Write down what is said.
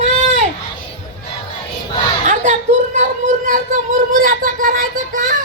काय? अर्ध्या तुरणार मुरणारचं मुरमुऱ्याचं करायचं का?